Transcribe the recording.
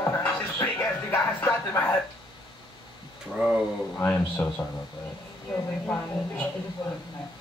This big ass thing I had strapped in my head. Bro. I am so sorry about that. Totally fine. It just wasn't connected.